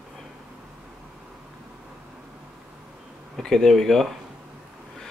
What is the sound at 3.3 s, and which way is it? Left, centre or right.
Speech, centre.